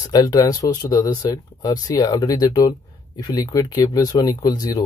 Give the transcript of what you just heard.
I'll transpose to the other side. Or see, already they told if you equate k plus 1 equals 0.